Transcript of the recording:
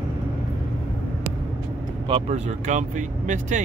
Puppers are comfy. Miss T.